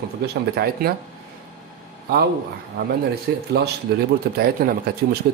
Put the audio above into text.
Configuration بتاعتنا، أو عملنا flush لل report بتاعتنا لما كانت في مشكلة.